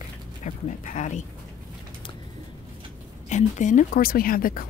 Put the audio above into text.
Peppermint Pattie. And then, of course, we have the